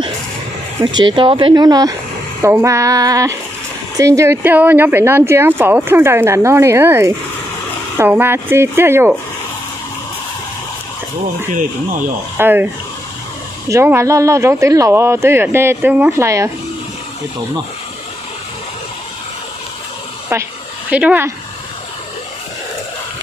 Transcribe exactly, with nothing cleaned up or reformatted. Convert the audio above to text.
Mà chỉ to bên nó nó tổ mà xin dư tiêu nhỏ bên non chiang bảo thông đời là nó này ơi tổ mà chi tiêu dụ. Ừ rau mà lo lo rau tới lẩu tới ở đây tới mất lại à. Cái tôm nó.ไปให้ดูอ่ะ.